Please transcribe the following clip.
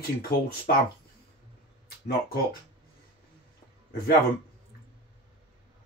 Eating cold Spam, not cooked. If you haven't,